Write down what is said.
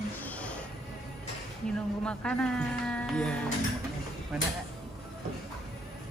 Ini nunggu makanan. Iya, mana?